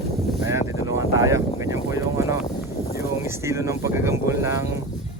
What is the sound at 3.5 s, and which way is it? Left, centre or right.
Speech, centre.